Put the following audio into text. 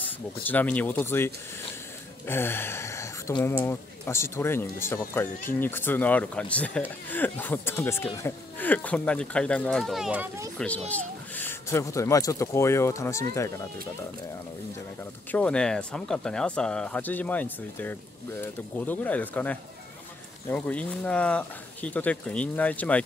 僕ちなみにおとつい、太もも足トレーニングしたばっかりで筋肉痛のある感じで登ったんですけどね、こんなに階段があるとは思わなくてびっくりしました。ということで、まあちょっと紅葉を楽しみたいかなという方はね、いいんじゃないかなと。今日ね、寒かったね。朝8時前に着いて、5度ぐらいですかね。で、僕インナーヒートテックインナー1枚。